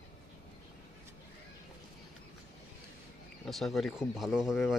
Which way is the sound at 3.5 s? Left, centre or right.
Centre.